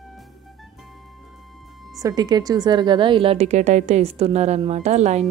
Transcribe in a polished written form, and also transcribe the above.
So ticket చూసారు కదా, ఇలా టికెట్ అయితే ఇస్తున్నారనమాట. లైన్.